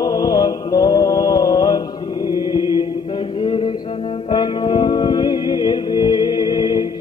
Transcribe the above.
Εκήρυξεν.